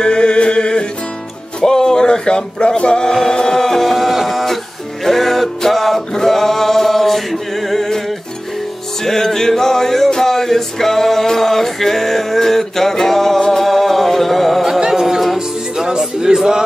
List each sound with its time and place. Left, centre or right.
0.0 s a sound: left
1.6 s male singing: centre
3.8 s a sound: centre
5.0 s music: centre
6.1 s singing: centre
9.0 s music: centre
14.9 s music: centre